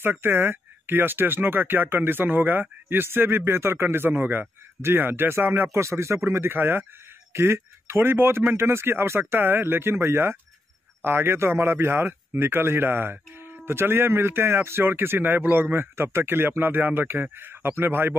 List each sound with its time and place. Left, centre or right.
0.0 s speech: right
5.7 s speech: right
7.3 s speech: right